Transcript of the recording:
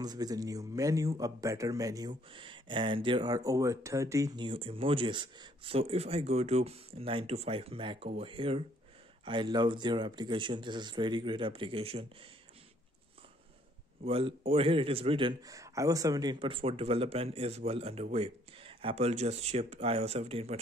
With a new menu, a better menu, and there are over 30 new emojis. So if I go to 9to5Mac over here, I love their application. This is really great application. Well, over here it is written, iOS 17.4 development is well underway. Apple just shipped iOS 17.